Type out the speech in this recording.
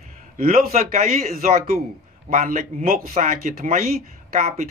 លោកសកៃហ្សគូបានលេចមុខសារជាថ្មីកាលពី